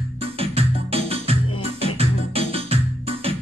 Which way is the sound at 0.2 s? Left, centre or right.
Centre.